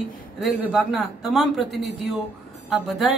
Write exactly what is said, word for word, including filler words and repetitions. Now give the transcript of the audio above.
Rail વિભાગના તમામ પ્રતિનિધિઓ, આ બધા.